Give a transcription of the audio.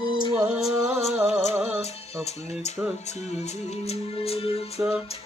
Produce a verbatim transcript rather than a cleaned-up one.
हुआ, अपनी तकदीर का।